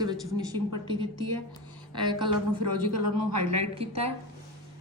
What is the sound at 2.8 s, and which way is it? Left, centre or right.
Speech, right.